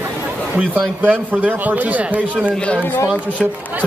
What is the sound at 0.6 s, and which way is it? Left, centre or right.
A man's voice, centre.